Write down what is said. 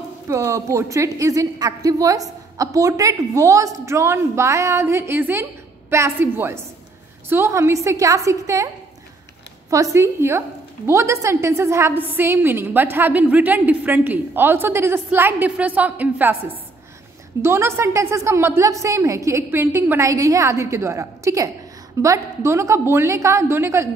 Portrait is in active voice. A portrait was drawn by Adhir is in passive voice. So हम इससे क्या सीखते हैं? First see here, both the sentences have the same meaning but have been written differently. Also there is a slight difference of emphasis. दोनों sentences का मतलब same है कि एक पेंटिंग बनाई गई है आदिर के द्वारा, ठीक है, बट दोनों का बोलने का, दोनों का।